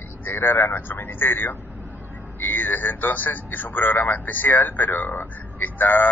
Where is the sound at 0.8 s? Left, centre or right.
Left.